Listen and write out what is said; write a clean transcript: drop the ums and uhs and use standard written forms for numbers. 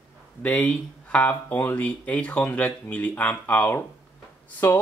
They have only 800 milliamp hour. So